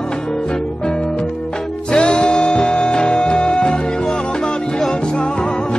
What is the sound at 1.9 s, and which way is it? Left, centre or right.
Music, left.